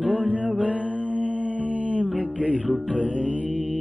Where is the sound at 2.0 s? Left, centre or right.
Left.